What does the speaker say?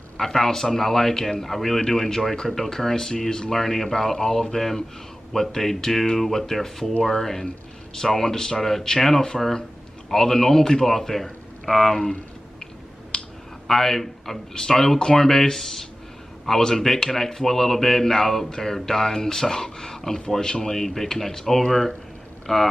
I found something I like, and I really do enjoy cryptocurrencies, learning about all of them, what they do, what they're for, and so I wanted to start a channel for all the normal people out there. I started with Coinbase. I was in BitConnect for a little bit. Now they're done, so unfortunately BitConnect's over.